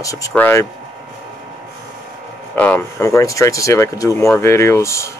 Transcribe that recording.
Subscribe. I'm going to try to see if I could do more videos.